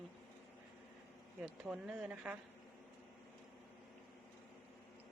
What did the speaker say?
หยดโทนเนอร์นะคะ